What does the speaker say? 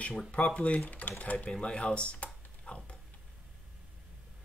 Worked properly by typing Lighthouse help.